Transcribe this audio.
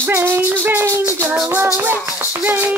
Rain, rain, go away. Rain.